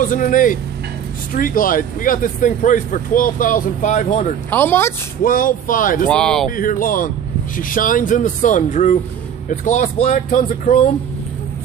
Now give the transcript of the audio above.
2008 Street Glide. We got this thing priced for $12,500. How much? 12,500. This one won't be here long. She shines in the sun, Drew. It's gloss black, tons of chrome.